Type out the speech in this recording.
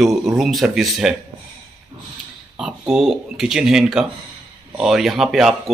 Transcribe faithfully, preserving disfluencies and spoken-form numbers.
जो room service है, आपको किचन है इनका, और यहाँ पे आपको।